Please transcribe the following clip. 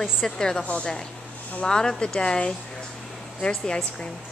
Sit there the whole day. A lot of the day, there's the ice cream.